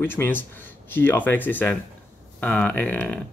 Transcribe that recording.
Which means g of x is an